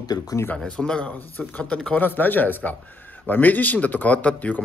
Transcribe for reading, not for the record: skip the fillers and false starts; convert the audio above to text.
ってる国がね、そんな簡単に変わらないじゃないですか。まあ、明治維新だと変わったっていうかも。